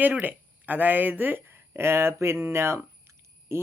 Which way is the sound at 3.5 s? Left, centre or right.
Right.